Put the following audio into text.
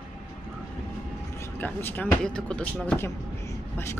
Gelmişken bir de yatak odasına bakayım. Başka.